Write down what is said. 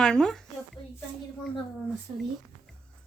Var mı? Yok, ben gelip onu da babama sorayım.